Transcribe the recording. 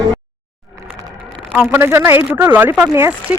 অঙ্কনের জন্য এই দুটো ললিপপ নিয়ে এসেছি।